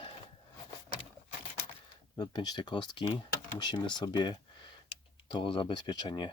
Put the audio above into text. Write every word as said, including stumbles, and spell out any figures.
Odpiąć te kostki, musimy sobie to zabezpieczenie.